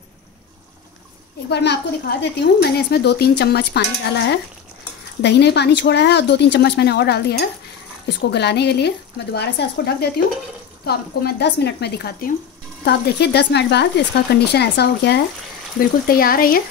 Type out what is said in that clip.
एक बार मैं आपको दिखा देती हूँ, मैंने इसमें 2-3 चम्मच पानी डाला है, दही ने पानी छोड़ा है और 2-3 चम्मच मैंने और डाल दिया है इसको गलाने के लिए। मैं दोबारा से इसको ढक देती हूँ, तो आपको मैं 10 मिनट में दिखाती हूँ। तो आप देखिए 10 मिनट बाद इसका कंडीशन ऐसा हो गया है, बिल्कुल तैयार है ये।